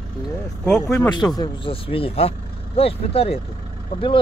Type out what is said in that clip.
Jeste, Koliko imaš tu? Za svinje, ha? 25 je tu. Pa bilo.